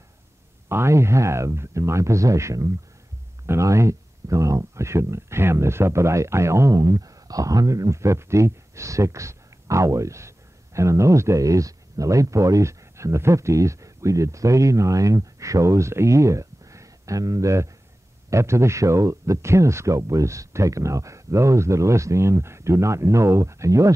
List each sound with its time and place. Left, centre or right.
0.7 s speech: right